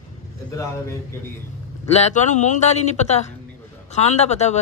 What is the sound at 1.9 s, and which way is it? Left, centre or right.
A man's voice, left.